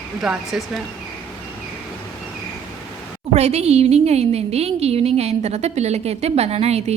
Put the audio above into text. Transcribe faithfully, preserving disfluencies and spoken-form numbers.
ద్రాక్ష. ఇప్పుడైతే ఈవినింగ్ అయిందండి. ఇంక ఈవినింగ్ అయిన తర్వాత పిల్లలకైతే బనానా అయితే.